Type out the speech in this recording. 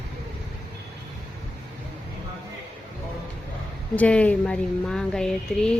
જય મારી મા ગાયત્રી.